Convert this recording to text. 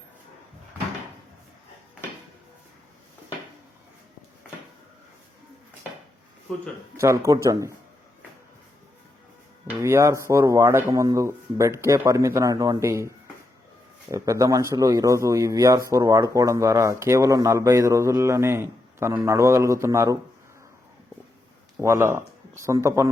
కూర్చోండి. చాలు, కూర్చోండి. VR4 వాడకముందు బెడ్కే పరిమితమైనటువంటి పెద్ద మనుషులు ఈరోజు ఈ VR4 వాడుకోవడం ద్వారా కేవలం 45 రోజుల్లోనే తను నడవగలుగుతున్నారు. వాళ్ళ సొంత పనులు.